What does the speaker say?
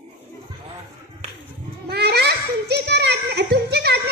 महाराज, तुमचीच आज्ञा.